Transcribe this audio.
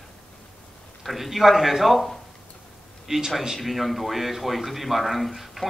그렇게 이관해서 2012년도에 소위 그들이 말하는.